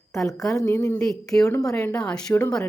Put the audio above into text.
തൽക്കാലം നീ നിന്റെ ഇക്കയോടും പറയണ്ട, ആശയോടും പറയണ്ട.